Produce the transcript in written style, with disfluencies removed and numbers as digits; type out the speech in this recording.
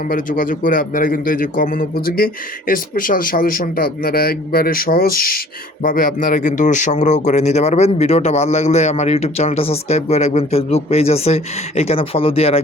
নাম্বারে যোগাযোগ করে আপনারা কিন্তু এই যে কমন উপযোগী স্পেশাল সাজেশনটা আপনারা একবারে সহজভাবে আপনারা কিন্তু সংগ্রহ করে নিতে পারবেন। ভিডিওটা ভালো লাগলে আমার ইউটিউব চ্যানেলটা সাবস্ক্রাইব করে রাখবেন, ফেসবুক পেজ আছে এখানে ফলো দিয়ে রাখবেন।